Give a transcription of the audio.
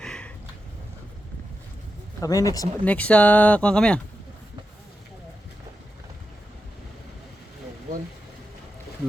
Kami next kuwan kami ah. One.